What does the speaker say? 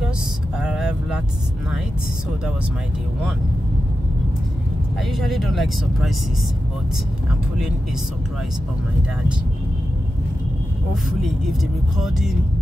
Just arrived last night, so that was my day one. I usually don't like surprises, but I'm pulling a surprise on my dad. Hopefully, if the recording